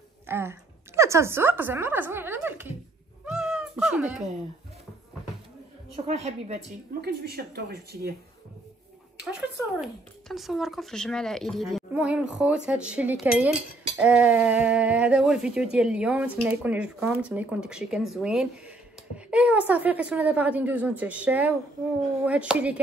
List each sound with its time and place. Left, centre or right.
0.3 s a woman's voice: centre
3.3 s cat: centre
6.0 s a woman's voice: right
7.0 s a woman's voice: right
9.1 s speech: centre